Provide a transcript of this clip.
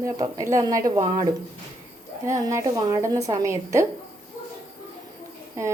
അപ്പം എല്ലാം നന്നായിട്ട് വാടും. ഇത് നന്നായിട്ട് വാടുന്ന സമയത്ത്.